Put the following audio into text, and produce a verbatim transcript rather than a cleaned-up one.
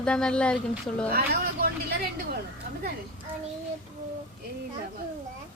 தான் நல்லா இருக்குன்னு சொல்லுவாங்க. ஆனா உனக்கு ஒன்றில் ரெண்டு வேணும், அப்படிதானே? இல்ல.